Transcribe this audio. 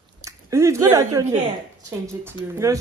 He's good at changing. You can't change it to your name.